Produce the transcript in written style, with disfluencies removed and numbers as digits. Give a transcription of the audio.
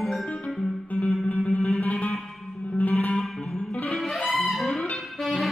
(no speech)